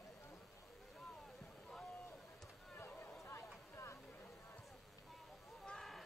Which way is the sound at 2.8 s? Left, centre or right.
Left.